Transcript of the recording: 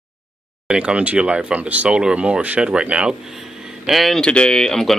Coming to you live from the Solar Moral Shed right now. And today I'm going